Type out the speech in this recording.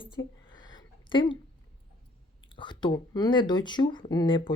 Тим, хто не дочув, не почув.